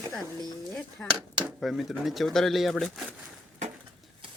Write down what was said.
ઉતારી લઈએ હેઠા. હવે મિત્રો, નીચે ઉતારી લઈએ આપણે.